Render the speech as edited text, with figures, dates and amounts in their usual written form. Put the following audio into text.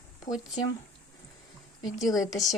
Потім відділити ще.